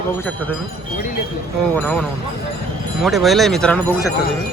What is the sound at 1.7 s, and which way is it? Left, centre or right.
Speech, centre.